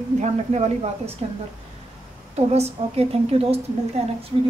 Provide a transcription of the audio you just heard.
ध्यान रखने वाली बात है इसके अंदर। तो बस okay, thank you दोस्त, मिलते हैं नेक्स्ट वीडियो।